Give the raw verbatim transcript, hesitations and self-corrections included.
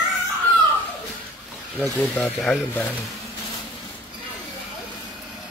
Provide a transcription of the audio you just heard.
Nó của người ta chạy người ta.